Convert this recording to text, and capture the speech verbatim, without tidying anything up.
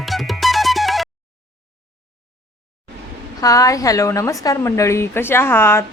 हाय, hello, नमस्कार मंडळी, कसे आहात?